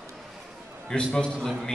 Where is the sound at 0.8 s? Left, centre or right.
Centre.